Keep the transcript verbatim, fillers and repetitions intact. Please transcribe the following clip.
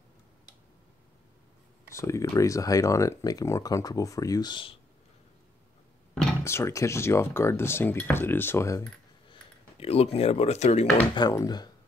So you could raise the height on it, make it more comfortable for use. It sort of catches you off guard, this thing, because it is so heavy. You're looking at about a thirty-one pound.